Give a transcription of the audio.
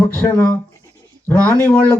పక్షాన రాని వాళ్ళ.